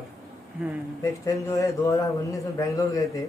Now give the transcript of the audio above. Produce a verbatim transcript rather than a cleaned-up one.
हम्म। Next time जो है दो हज़ार उन्नीस में बेंगलोर गए थे।